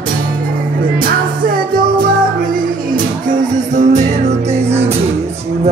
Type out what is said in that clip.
But I said don't worry, 'cause it's the little things that get you.